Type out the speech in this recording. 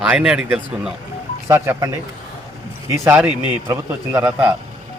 ఆయనే అడిగి తెలుసుకుందాం. సార్ చెప్పండి, ఈసారి మీ ప్రభుత్వం వచ్చిన తర్వాత